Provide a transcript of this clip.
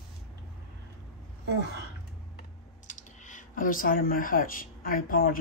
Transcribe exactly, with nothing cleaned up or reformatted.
Oh. Other side of my hutch. I apologize.